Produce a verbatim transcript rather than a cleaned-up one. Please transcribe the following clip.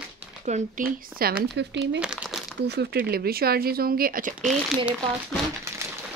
Twenty seven fifty में, to fifty delivery charges होंगे। अच्छा, एक मेरे पास ना।